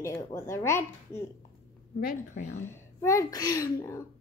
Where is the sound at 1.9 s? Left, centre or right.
Left.